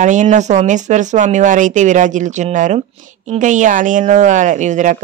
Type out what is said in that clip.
ఆలయంలో సోమేశ్వర స్వామి వారైతే విరాజిల్లుచున్నారు. ఇంకా ఈ ఆలయంలో వివిధ రకాల.